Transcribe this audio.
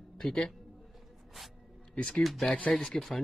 ठीक है। इसकी बैक साइड, इसकी फ्रंट।